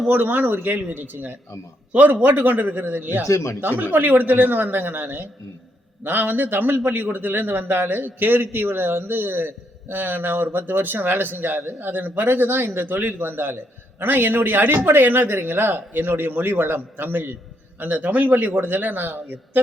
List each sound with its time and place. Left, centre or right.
0.1 s speech: right
3.2 s speech: left
3.6 s a man's voice: right